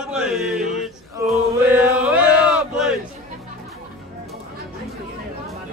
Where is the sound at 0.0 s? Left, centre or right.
Centre.